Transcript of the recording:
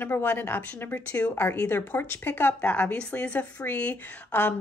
Number one and option number two are either porch pickup, that obviously is a free